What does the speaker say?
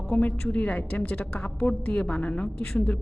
রকমের চুড়ির আইটেম যেটা কাপড় দিয়ে বানানো, কি সুন্দর।